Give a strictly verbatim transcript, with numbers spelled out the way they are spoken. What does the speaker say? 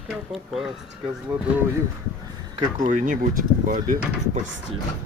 Попасть козлодою какой-нибудь бабе в постель.